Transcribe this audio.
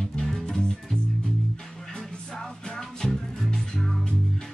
We're heading southbound to the next town.